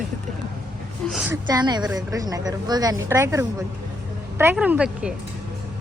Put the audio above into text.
छान आहे बरं कृष्णाकर. बघ आणि ट्राय करून बघ, ट्राय करून बघ की.